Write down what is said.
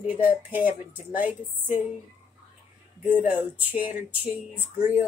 Ended up having tomato soup, good old cheddar cheese, grilled.